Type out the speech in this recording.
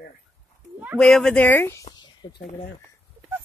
Way over there. Go check it out.